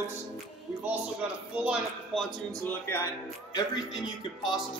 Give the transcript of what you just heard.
We've also got a full lineup of pontoons to look at, everything you could possibly